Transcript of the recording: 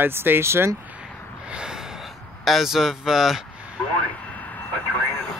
Station. As of Warning, a train is